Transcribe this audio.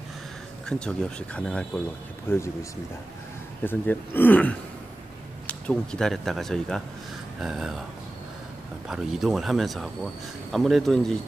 큰 적이 없이 가능할 걸로 이렇게 보여지고 있습니다. 그래서 이제 조금 기다렸다가 저희가 바로 이동을 하면서 하고, 아무래도 이제.